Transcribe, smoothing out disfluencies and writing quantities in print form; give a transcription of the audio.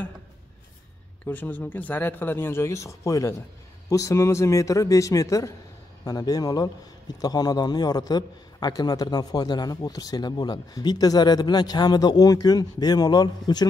Ko'rishimiz mumkin, zaryad qiladigan joyga suqib qo'yiladi. Bu simimizni metri 5 metr. Mana bemalol bitta xonadonni yoritib, akkumulyatordan foydalanib o'tirsanglar bo'ladi. Bitta zaryadi bilan kamida 10 kun bemalol o'chirma.